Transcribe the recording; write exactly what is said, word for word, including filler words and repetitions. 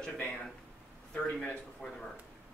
A van thirty minutes before the murder.